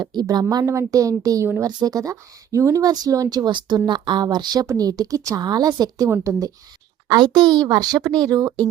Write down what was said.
ఈ బ్రహ్మాండం అంటే ఏంటి? యూనివర్సే కదా. యూనివర్స్లోంచి వస్తున్న ఆ వర్షపు నీటికి చాలా శక్తి ఉంటుంది. అయితే ఈ వర్షపు నీరు.